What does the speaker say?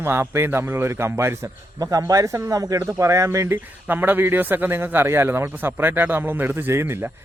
ആപ്പയും തമ്മിലുള്ള ഒരു കമ്പാരിസൺ. അപ്പോൾ കമ്പാരിസൺ നമുക്ക് എടുത്ത് പറയാൻ വേണ്ടി നമ്മുടെ വീഡിയോസൊക്കെ നിങ്ങൾക്ക് അറിയാമല്ലോ, നമ്മളിപ്പോൾ സെപ്പറേറ്റ് ആയിട്ട് നമ്മളൊന്നും എടുത്ത് ചെയ്യുന്നില്ല.